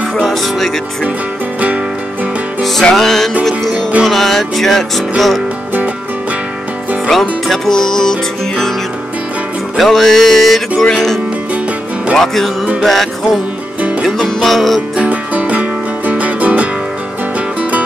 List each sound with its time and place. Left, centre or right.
0.2 s music: centre
2.8 s music: centre
7.1 s music: centre
9.8 s music: centre
12.8 s music: centre
15.0 s music: right